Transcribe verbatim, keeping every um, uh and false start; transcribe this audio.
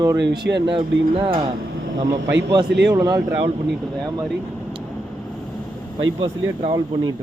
ஒரு விஷயம் என்ன அப்படின்னா, நம்ம பைபாஸ்லேயே இவ்வளோ நாள் ட்ராவல் பண்ணிகிட்டு இருந்தோம். ஏன் மாதிரி பைபாஸ்லேயே ட்ராவல் பண்ணிட்டு.